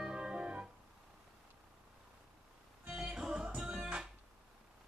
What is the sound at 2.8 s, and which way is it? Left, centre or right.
Music, centre.